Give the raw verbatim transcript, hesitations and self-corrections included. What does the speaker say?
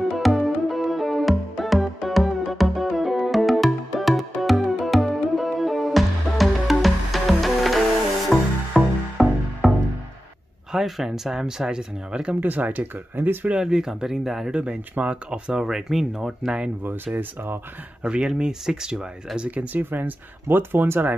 Hi friends, I am Sai Chaitanya. Welcome to Sai Tech Guru. In this video, I'll be comparing the AnTuTu benchmark of the Redmi Note nine versus uh, Realme six device. As you can see friends, both phones are